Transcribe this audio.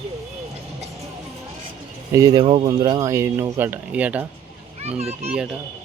এই যে দেখো বন্ধুরা, এই নৌকাটা, ইয়াটা, মন্দির ইয়াটা।